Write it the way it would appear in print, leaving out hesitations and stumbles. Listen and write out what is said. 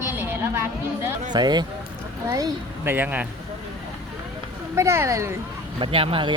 นี่แหละระบากินเด้อ ใส่ อะไร ได้ยังอ่ะ ไม่ได้อะไรเลย บัดยามมาก.